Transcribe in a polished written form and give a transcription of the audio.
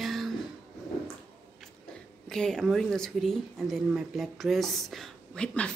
Okay, I'm wearing this hoodie and then my black dress with my